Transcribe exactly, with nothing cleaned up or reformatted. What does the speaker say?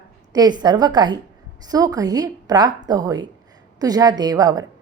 ते सर्व काही सुखही प्राप्त होईल. तुझ्या देवावर.